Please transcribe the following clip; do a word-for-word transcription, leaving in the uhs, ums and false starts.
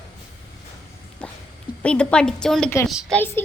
ഇപ്പം ഇത് പഠിച്ചുകൊണ്ടിരിക്കുകയാണ് ഗൈസ്.